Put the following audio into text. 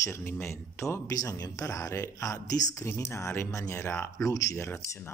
Discernimento, bisogna imparare a discriminare in maniera lucida e razionale.